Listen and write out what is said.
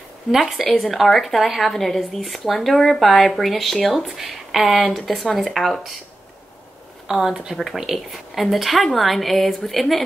Next is an ARC that I have, and it is The Splendor by Breeana Shields, and this one is out on September 28th. And the tagline is, within the